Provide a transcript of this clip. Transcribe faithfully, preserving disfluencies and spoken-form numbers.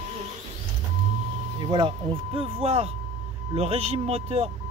Et voilà, on peut voir le régime moteur.